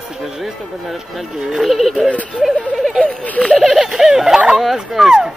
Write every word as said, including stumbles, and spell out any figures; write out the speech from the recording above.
Держи, чтобы на, на льду и разбегайся. Хорош, Коська.